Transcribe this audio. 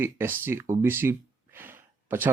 SC, OBC, પછાત.